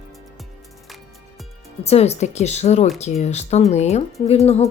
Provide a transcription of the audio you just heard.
Це ось такі широкі штани вільного.